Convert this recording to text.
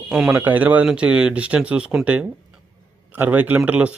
మనకు హైదరాబాద్ నుంచి డిస్టెన్స్ చూసుకుంటే 60 కిలోమీటర్లు.